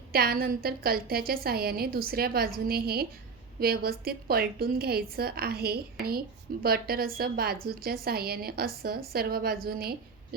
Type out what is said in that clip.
त्यानंतर कलथ्याच्या साहाय्याने दुसऱ्या बाजूने हे व्यवस्थित पलटून घ्यायचं आहे आणि बटर असं बाजूच्या साहाय्याने असं सर्व बाजूने.